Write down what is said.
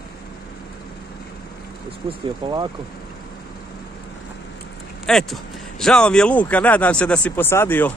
Ispustio polako. Eto, žao mi je Luka, nadam se da si posadio.